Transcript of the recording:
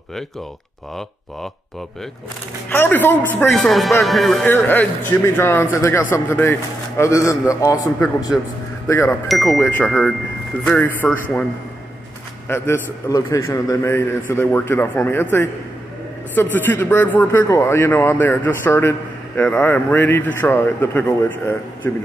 Pickle, pa pa pa pickle. Howdy folks, Brainstorms back here at Jimmy John's, and they got something today other than the awesome pickle chips. They got a Picklewich, I heard, the very first one at this location that they made, and so they worked it out for me. It's a substitute the bread for a pickle. You know, I'm there, just started, and I am ready to try the Picklewich at Jimmy John's.